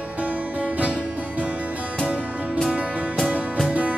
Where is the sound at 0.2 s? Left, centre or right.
Right.